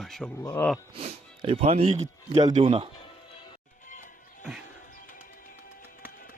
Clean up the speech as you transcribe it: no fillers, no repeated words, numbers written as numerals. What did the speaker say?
Maşallah. Eyüphan iyi geldi ona.